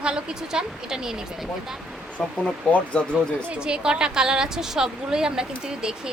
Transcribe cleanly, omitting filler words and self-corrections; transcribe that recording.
ভালো কিছু চান, এটা নিয়ে নেবেন। সম্পূর্ণ কট জাদ্রোজের যে কটা কালার আছে সবগুলোই আমরা কিন্তু দেখিয়ে।